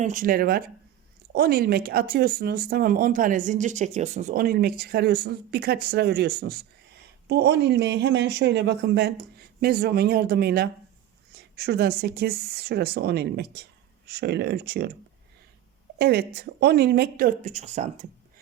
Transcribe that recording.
Ölçüleri var. 10 ilmek atıyorsunuz, tamam mı? 10 tane zincir çekiyorsunuz. 10 ilmek çıkarıyorsunuz. Birkaç sıra örüyorsunuz. Bu 10 ilmeği hemen şöyle bakın, ben mezromun yardımıyla şuradan 8, şurası 10 ilmek. Şöyle ölçüyorum. Evet, 10 ilmek 4,5 santim.